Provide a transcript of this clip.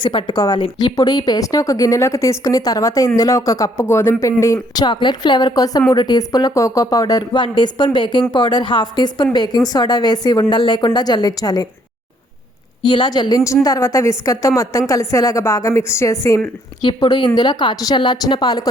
పట్టుకోవాలి. ఇప్పుడు ఈ పేస్ట్ని ఒక గిన్నెలోకి తీసుకుని తర్వాత ఇందులో ఒక కప్పు గోధుమ పిండి, చాక్లెట్ ఫ్లేవర్ కోసం 3 టీ స్పూన్ల cocoa powder, 1 teaspoon baking powder, half teaspoon baking soda వేసి ఉండలు లేకుండా జల్లించాలి. ఇలా జల్లించిన తర్వాత విస్కర్తో మొత్తం కలిసేలాగా బాగా మిక్స్ చేసి ఇప్పుడు ఇందులో కాచి చల్లార్చిన పాలు.